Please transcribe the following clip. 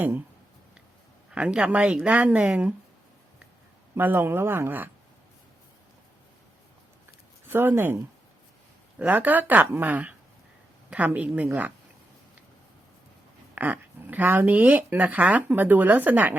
หันกลับมาอีกด้านหนึ่ง มาลงระหว่างหลัก โซ่หนึ่ง แล้วก็กลับมา ทำอีกหนึ่งหลัก อ่ะ คราวนี้นะคะ มาดูลักษณะ